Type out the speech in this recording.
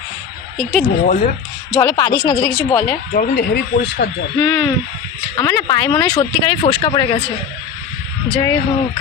একটু জলে পা দিস না, যদি কিছু বলে। জল কিন্তু হেভি পরিষ্কার জল। আমার না পায়ে মনে হয় সত্যিকারই ফোসকা পড়ে গেছে। যাই হোক।